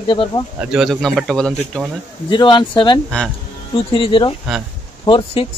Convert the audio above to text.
দিতে পারবো। আর যোগাযোগ নাম্বারটা বলেন তো একটু আমাদের। 017 230 46।